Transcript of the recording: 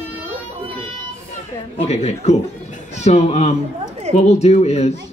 Okay, great, cool. So what we'll do is